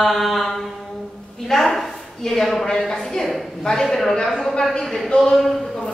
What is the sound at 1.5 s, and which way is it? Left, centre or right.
A woman's voice, centre.